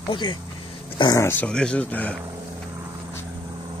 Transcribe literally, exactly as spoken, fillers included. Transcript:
Okay, so this is the.